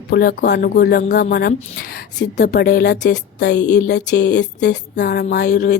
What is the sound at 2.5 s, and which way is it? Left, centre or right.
Speech, left.